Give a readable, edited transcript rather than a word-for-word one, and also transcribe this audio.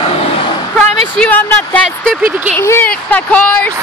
Promise you I'm not that stupid to get hit by cars.